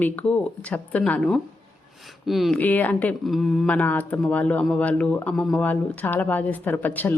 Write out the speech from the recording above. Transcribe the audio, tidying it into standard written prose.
మీకు చెప్తున్నాను. అంటే మన అత్తమ్మ వాళ్ళు, అమ్మ వాళ్ళు, అమ్మమ్మ వాళ్ళు చాలా బాగా చేస్తారు పచ్చళ్ళు.